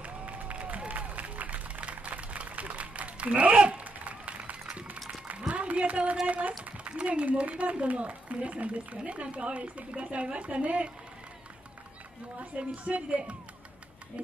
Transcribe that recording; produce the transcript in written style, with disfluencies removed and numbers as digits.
ありがとうございます。稲城森バンドの皆さんですかね、なんか応援してくださいましたね。もう汗びっしょりで。